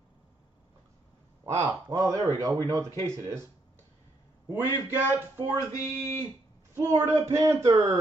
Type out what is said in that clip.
Wow. Well, there we go. We know what the case it is. We've got for the Florida Panthers,